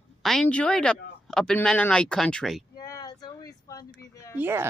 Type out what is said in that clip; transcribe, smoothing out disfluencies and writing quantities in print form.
I enjoyed up in Mennonite country. Yeah, it's always fun to be there. Yeah.